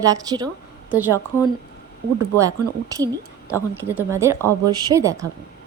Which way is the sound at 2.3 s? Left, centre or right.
Centre.